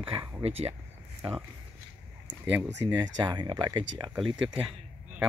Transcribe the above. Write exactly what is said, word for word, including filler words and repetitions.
Khảo các anh chị ạ. Đó. Thì em cũng xin chào, hẹn gặp lại các anh chị ở clip tiếp theo.